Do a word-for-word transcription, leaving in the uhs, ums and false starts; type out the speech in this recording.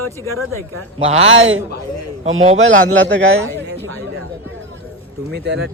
गरज आहे का? मग हाय, मोबाईल आणला तर काय? तुम्ही त्याला.